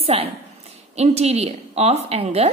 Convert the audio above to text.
Interior of angle.